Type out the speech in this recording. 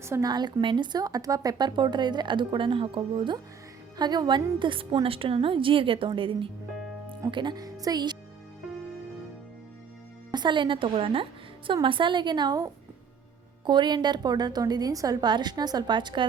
So 4 ಮೆಣಸು ಅಥವಾ pepper powder ಇದ್ದರೆ ಅದು ಕೂಡ ಹಾಕೋಬೋದು. ಹಾಗೆ 1 ಸ್ಪೂನಷ್ಟು ನಾನು ಜೀರಿಗೆ ತೊಗೊಂಡಿದ್ದೀನಿ, ಓಕೆನಾ? ಸೊ ಈ ಮಸಾಲೆಯನ್ನು ತೊಗೊಳ್ಳೋಣ. ಸೊ ಮಸಾಲೆಗೆ ನಾವು ಕೋರಿಯಂಡರ್ ಪೌಡರ್ ತೊಗೊಂಡಿದ್ದೀನಿ, ಸ್ವಲ್ಪ ಅರಿಶಿನ, ಸ್ವಲ್ಪ ಅಚ್ಕಾರ.